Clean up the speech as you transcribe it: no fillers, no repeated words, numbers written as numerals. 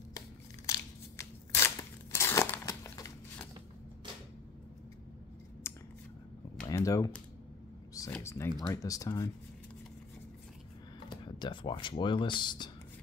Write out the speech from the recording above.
Lando, say his name right this time. A Deathwatch Loyalist.